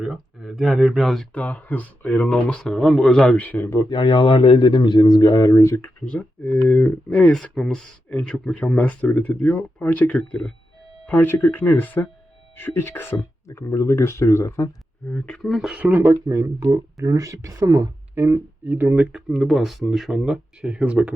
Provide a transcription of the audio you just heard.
Diğerleri birazcık daha hız ayarında olmasına rağmen bu özel bir şey. Bu diğer yağlarla elde edemeyeceğiniz bir ayar verecek küpünüze. Nereye sıkmamız en çok mükemmel stabilite diyor? Parça kökleri. Parça kökü neresi? Şu iç kısım. Bakın burada da gösteriyor zaten. Küpümün kusuruna bakmayın. Bu görünüşü pis ama en iyi durumdaki küpüm de bu aslında şu anda. Hız bakımından.